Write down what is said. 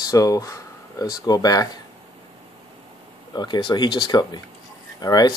So let's go back. Okay, so he just killed me. All right.